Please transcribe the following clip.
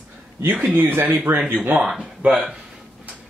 You can use any brand you want, but